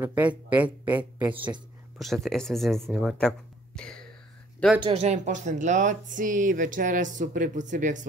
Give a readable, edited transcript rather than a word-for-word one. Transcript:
5, 5, 5, 5, 6. Pošaljite SMS tako. Dobro večer, želim poštovani gledaoci. Večeras su prvi put Srbiji.